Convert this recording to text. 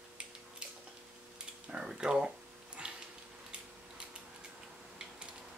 There we go.